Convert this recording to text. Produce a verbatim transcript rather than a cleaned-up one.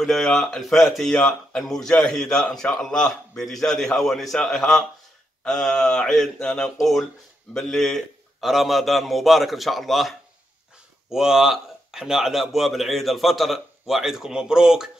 الولاية الفاتية المجاهدة إن شاء الله برجالها ونسائها. آه عيد، أنا نقول باللي رمضان مبارك إن شاء الله، وإحنا على أبواب العيد الفطر، وعيدكم مبروك.